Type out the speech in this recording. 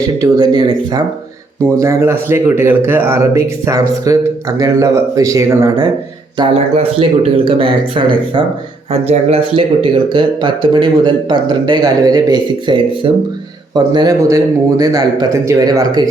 2 തന്നെയാണ് എക്സാം. മൂന്നാം ക്ലാസ്സിലെ കുട്ടികൾക്ക് അറബിക്, സംസ്കൃത് അങ്ങനെയുള്ള വിഷയങ്ങളാണ്. നാലാം ക്ലാസ്സിലെ കുട്ടികൾക്ക് മാത്സാണ് എക്സാം. അഞ്ചാം ക്ലാസ്സിലെ കുട്ടികൾക്ക് 10 മണി മുതൽ 12:15 വരെ ബേസിക് സയൻസും 1:30 മുതൽ 3:45 വരെ വർക്ക്.